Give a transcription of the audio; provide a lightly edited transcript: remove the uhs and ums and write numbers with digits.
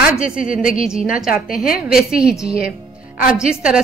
आप जैसी जिंदगी जीना चाहते हैं वैसी ही जिए। आप जिस तरह।